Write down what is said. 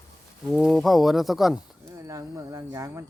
โอ้ เผาอันนั้นซะก่อน เออ ล้างเมือกล้างยางมัน